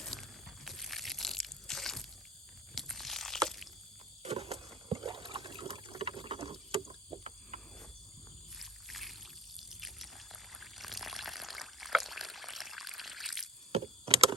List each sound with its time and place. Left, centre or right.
0.0 s a sound: centre
4.2 s water: centre
8.5 s boat: centre
9.6 s a sound: centre
10.5 s pour: centre
13.7 s vehicle: centre